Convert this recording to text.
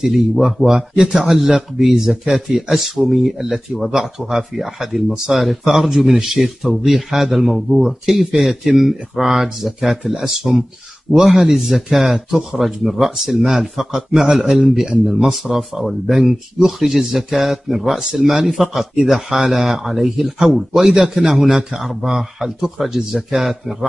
لي، وهو يتعلق بزكاة أسهمي التي وضعتها في أحد المصارف، فأرجو من الشيخ توضيح هذا الموضوع، كيف يتم إخراج زكاة الأسهم، وهل الزكاة تخرج من رأس المال فقط، مع العلم بأن المصرف أو البنك يخرج الزكاة من رأس المال فقط إذا حال عليه الحول، وإذا كان هناك أرباح هل تخرج الزكاة من